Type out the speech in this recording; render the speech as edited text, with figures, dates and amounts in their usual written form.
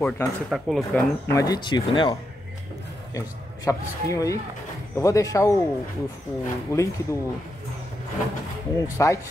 Importante você tá colocando um aditivo, né, ó. Chapisquinho aí. Eu vou deixar o link do um site.